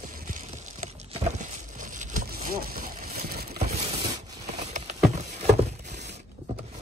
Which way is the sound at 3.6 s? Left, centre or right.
Centre.